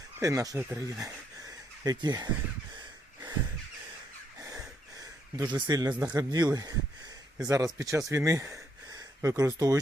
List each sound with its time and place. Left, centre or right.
0.2 s speech: centre
2.7 s breathing: centre
4.9 s a sound: centre
5.9 s speech: centre